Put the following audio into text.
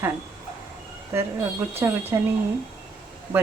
छान. तर गुच्छा गुच्छानी.